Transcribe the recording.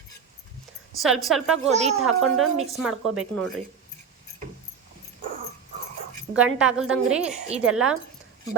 ಸ್ವಲ್ಪ ಸ್ವಲ್ಪ ಗೋಧಿ ಹಿಟ್ಟು ಹಾಕೊಂಡು ಮಿಕ್ಸ್ ಮಾಡ್ಕೋಬೇಕು ನೋಡ್ರಿ. ಗಂಟು ಆಗಲ್ದಂಗೆ ರೀ ಇದೆಲ್ಲ.